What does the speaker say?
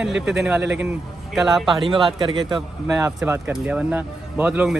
Lift देने वाले, लेकिन कल आप पहाड़ी में बात कर गए तो मैं आपसे बात कर लिया, वरना बहुत लोग।